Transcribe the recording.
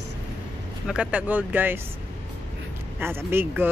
Look at the gold, guys. That's a big gold.